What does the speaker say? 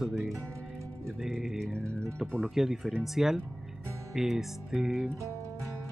De topología diferencial.